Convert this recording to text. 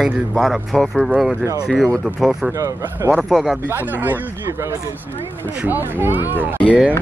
Can't just buy the puffer, bro, and just chill with the puffer. No, bro. Why the fuck got to be from New York? I know how you get, bro, with that shit. What you mean, bro? Yeah.